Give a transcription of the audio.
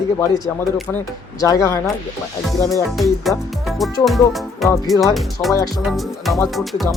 দিকে বাড়িয়েছে। আমাদের ওখানে জায়গা হয় না, গ্রামে একটা ঈদগাহ, প্রচণ্ড ভিড় হয়, সবাই একসঙ্গে নামাজ পড়তে।